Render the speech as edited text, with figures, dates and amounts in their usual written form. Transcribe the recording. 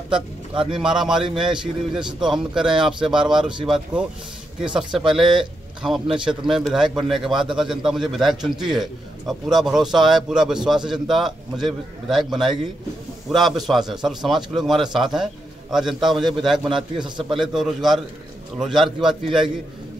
तक आदमी मारा मारी में है, इसी वजह से तो हम कह रहे हैं आपसे बार बार उसी बात को कि सबसे पहले हम अपने क्षेत्र में विधायक बनने के बाद अगर जनता मुझे विधायक चुनती है और पूरा भरोसा है, पूरा विश्वास है जनता मुझे विधायक बनाएगी, पूरा विश्वास है, सब समाज के लोग हमारे साथ हैं। अगर जनता मुझे विधायक बनाती है सबसे पहले तो रोजगार की बात की जाएगी।